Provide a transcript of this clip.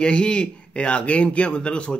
यही आगे इनके मतलब सोच।